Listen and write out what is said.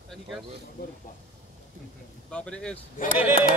Any guess? Babur it is.